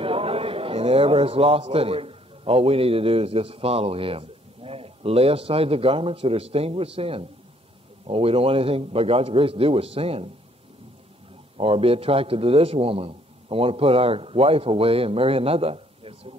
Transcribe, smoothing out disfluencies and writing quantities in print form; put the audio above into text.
He never has lost any. All we need to do is just follow him. Lay aside the garments that are stained with sin. Oh, we don't want anything by God's grace to do with sin. Or be attracted to this woman. I want to put our wife away and marry another.